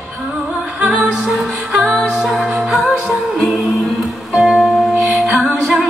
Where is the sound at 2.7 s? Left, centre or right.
Centre.